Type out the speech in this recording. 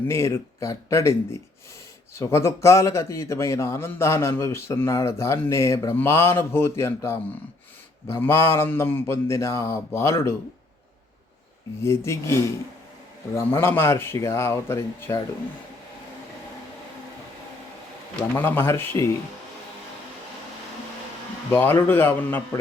కన్నీరు కట్టడింది. సుఖదుఖాలకు అతీతమైన ఆనందాన్ని అనుభవిస్తున్నాడు. దాన్నే బ్రహ్మానుభూతి అంటాం. బ్రహ్మానందం పొందిన బాలుడు ఎదిగి రమణ మహర్షిగా అవతరించాడు. రమణ మహర్షి బాలుడుగా ఉన్నప్పుడు.